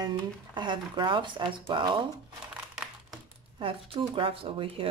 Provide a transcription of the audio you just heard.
And I have graphs as well. I have two graphs over here.